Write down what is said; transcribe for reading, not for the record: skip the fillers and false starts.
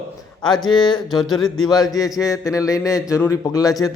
આ જે જર્જરિત દિવાલ જે છે તેને લઈને જરૂરી પગલાં છે.